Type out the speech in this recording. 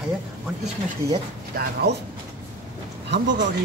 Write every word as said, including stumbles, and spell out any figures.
Und ich möchte jetzt darauf Hamburger oder